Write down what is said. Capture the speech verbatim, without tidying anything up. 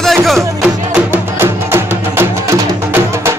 Daică!